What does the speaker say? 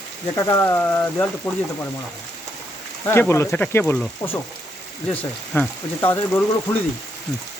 যে কাকা, দেওয়ালটা পড়ে যেতে পারে মনে হয়। হ্যাঁ। কে বললো সেটা? কে বললো? অশোক যে সে। হ্যাঁ। বলছে তাড়াতাড়ি গরুগুলো খুলে দিই।